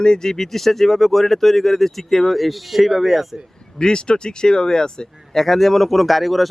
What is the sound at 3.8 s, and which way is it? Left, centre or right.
Speech, left.